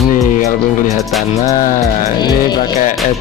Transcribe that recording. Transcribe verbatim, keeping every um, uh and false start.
Ini kalau belum kelihatan. Nah, ini pakai.